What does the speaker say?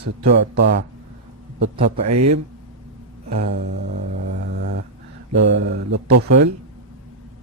تعطى بالتطعيم للطفل.